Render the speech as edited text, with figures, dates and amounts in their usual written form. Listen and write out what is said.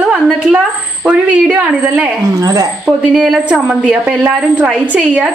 വന്നിട്ടുള്ള ഒരു വീഡിയോ ആണിതല്ലേ? അതെ, പുതിനയില ചമ്മന്തി. അപ്പൊ എല്ലാരും ട്രൈ ചെയ്യുക.